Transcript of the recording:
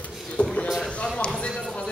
やばい。あ、もう外れちゃった。